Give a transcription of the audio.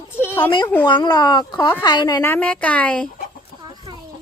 เขาไม่หวงหรอก ขอไข่หน่อยนะแม่ไก่ ขอไข่